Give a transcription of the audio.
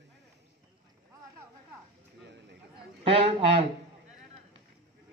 12 all.